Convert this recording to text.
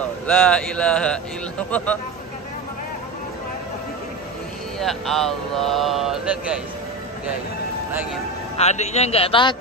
La ilaha illallah. Iya Allah. Lihat guys. Guys, nangis. Adiknya nggak takut.